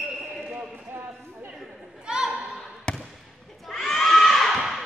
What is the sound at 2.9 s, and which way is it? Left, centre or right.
Basketball bounce, centre.